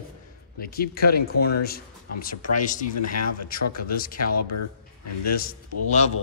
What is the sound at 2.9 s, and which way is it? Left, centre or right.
Speech, left.